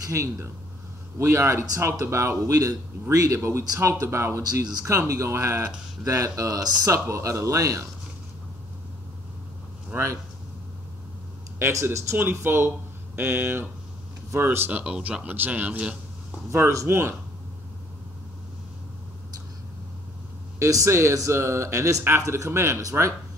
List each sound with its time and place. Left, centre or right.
0.0 s speech: right
7.1 s speech: right
9.9 s speech: right
11.7 s speech: right
14.7 s speech: centre
16.7 s speech: right
20.5 s speech: right